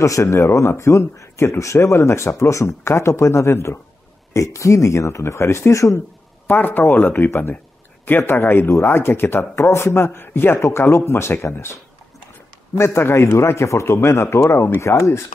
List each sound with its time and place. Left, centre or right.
0.0 s speech: left
6.4 s speech: left
12.7 s speech: left